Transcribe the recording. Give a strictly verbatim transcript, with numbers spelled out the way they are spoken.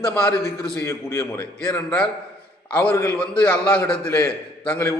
இந்த மாதிரி திக்ரு செய்யக்கூடிய முறை. ஏனென்றால் அவர்கள் வந்து அல்லாஹ்விடத்திலே தங்களை.